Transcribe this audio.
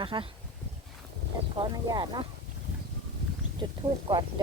นะคะ แอดขออนุญาตเนาะ จุดธูปก่อน